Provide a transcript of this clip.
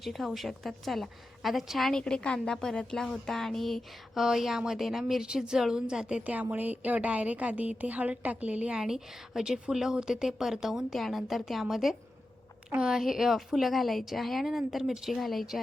खाऊ शकतात. चला आता छान इकडे कांदा परतला होता आणि यामध्ये ना मिरची जळून जाते, त्यामुळे डायरेक्ट आधी इथे हळद टाकलेली आणि जे फुलं होते ते परतवून त्यानंतर त्यामध्ये हे फुलं घालायचे आहे आणि नंतर मिरची घालायची आहे.